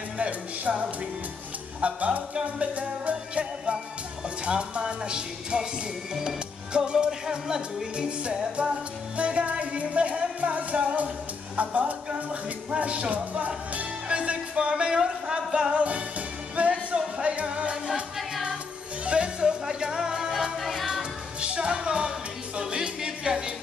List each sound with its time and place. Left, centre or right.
0.2 s speech: right
1.8 s music: right
19.0 s music: centre